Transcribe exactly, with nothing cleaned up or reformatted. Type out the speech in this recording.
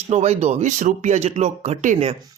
વાયદો વીસ રૂપિયા જેટલો ઘટીને.